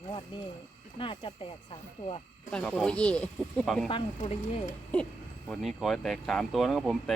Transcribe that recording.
งวดนี้น่าจะแตกสามตัว ปังปุริเย่ ปัง ปังปุริเย่ วันนี้ขอให้แตกสามตัวนะครับผมแต